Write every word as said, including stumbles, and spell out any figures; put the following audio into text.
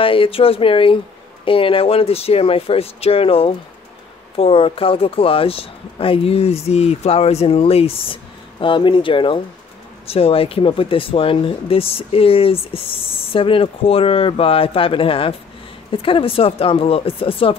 Hi, it's Rosemary, and I wanted to share my first journal for Calico Collage. I used the Flowers and Lace uh, mini journal, so I came up with this one. This is seven and a quarter by five and a half. It's kind of a soft envelope. It's a soft